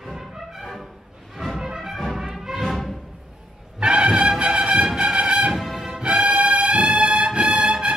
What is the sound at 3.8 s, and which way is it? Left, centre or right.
Music, right.